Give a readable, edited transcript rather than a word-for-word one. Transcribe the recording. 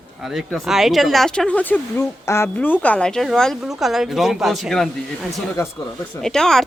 আর একটা আছে। আর এটা লাস্ট ওয়ান হচ্ছে blue colour, এটা রয়্যাল ব্লু কালারের ভিতরে রং কস পাচ্ছেন। গ্যারান্টি, এই পিছনে কাজ করা, দেখছেন? এটাও।